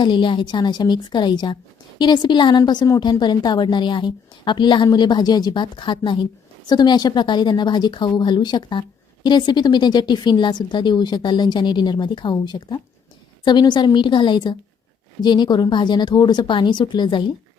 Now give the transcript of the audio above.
झालेल्या आहेत, छान अशा मिक्स करायच्या. ही रेसिपी लहानांपासून मोठ्यांपर्यंत आवडणारी आहे. आपली लहान मुले भाजी अजिबात खात नाहीत, सो तुम्ही अशा प्रकारे त्यांना भाजी खाऊ घालू शकता. ही रेसिपी तुम्ही त्यांच्या टिफिनलासुद्धा देऊ शकता, लंच आणि डिनरमध्ये खाऊ शकता. चवीनुसार मीठ घालायचं, जेणेकरून भाज्यांना थोडंसं पाणी सुटलं जाईल.